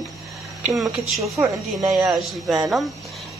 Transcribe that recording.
كما كتشوفوا عندي هنايا جلبانه.